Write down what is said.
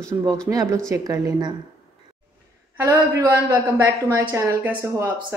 Box में, आप लोग चेक कर लेना। Hello everyone, welcome back to my channel. कैसे हो आप सब?